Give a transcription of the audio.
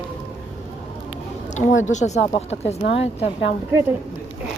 Ой, дуже запах такий, знаєте, прям. Какая-то.